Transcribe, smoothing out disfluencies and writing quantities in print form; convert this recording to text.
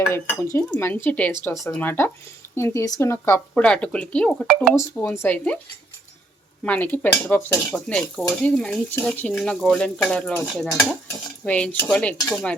వేపుకుంటే మంచి టేస్ట్ వస్తుంది అన్నమాట. నేను తీసుకున్న కప్పుడు అటుకులకి ఒక 2 స్పూన్స్ అయితే మనకి పెసరపప్పు సరిపోతుంది, ఎక్కువ. ఇది మంచిగా చిన్న గోల్డెన్ కలర్లో వచ్చేదాకా వేయించుకోవాలి. ఎక్కువ.